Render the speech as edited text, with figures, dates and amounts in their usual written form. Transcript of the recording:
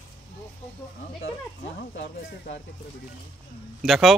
দেখতে পাচ্ছ? हाँ, उतार दो ऐसे, उतार के पूरा वीडियो बनाओ। দেখাও।